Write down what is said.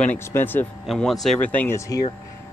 Inexpensive, and once everything is here,